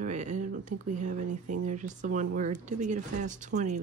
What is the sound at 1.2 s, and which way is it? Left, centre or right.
Speech, right.